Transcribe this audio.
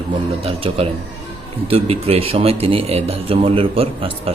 মূল্য ধার্য করেন, কিন্তু বিক্রয়ের সময় তিনি এ ধার্য মূল্যের উপর 5%